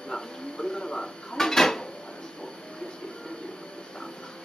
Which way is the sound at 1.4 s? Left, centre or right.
Centre.